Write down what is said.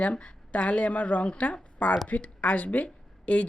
তাহলে আমার রঙটা পারফেক্ট আসবে। এই।